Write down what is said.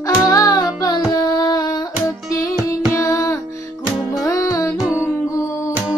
Apalah artinya ku menunggu.